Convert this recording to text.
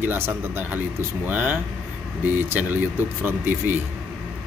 Penjelasan tentang hal itu semua di channel YouTube Front TV.